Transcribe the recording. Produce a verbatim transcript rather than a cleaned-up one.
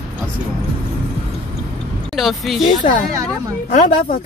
Kind of fish. Sister, I don't buy for.